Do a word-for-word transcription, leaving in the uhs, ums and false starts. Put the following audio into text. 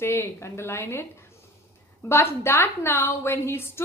Underline it. But that now when he stood.